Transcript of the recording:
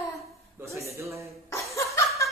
Dosennya jelek.